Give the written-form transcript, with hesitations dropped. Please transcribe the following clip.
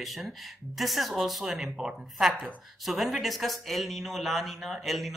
This is also an important factor. So when we discuss El Nino, La Nina, El Nino.